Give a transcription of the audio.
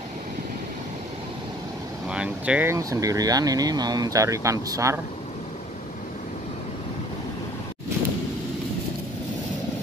Mancing sendirian ini mau mencari ikan besar.